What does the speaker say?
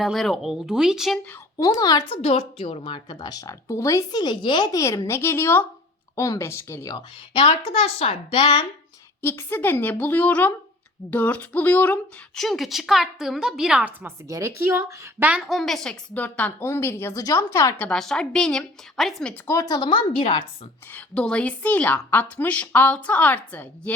Araları olduğu için 10 artı 4 diyorum arkadaşlar. Dolayısıyla y değerim ne geliyor? 15 geliyor. Arkadaşlar ben x'i de ne buluyorum? 4 buluyorum. Çünkü çıkarttığımda 1 artması gerekiyor. Ben 15 eksi 4'ten 11 yazacağım ki arkadaşlar benim aritmetik ortalamam 1 artsın. Dolayısıyla 66 artı y